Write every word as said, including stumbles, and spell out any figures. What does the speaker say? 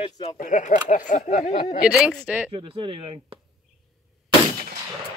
You jinxed it. Shouldn't have said anything.